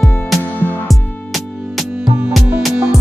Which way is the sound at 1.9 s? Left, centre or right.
Right.